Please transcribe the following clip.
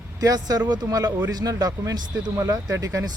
त्या सर्व तुम्हाला ओरिजिनल डॉक्युमेंट्स ते तुम्हाला त्या ठिकाणी.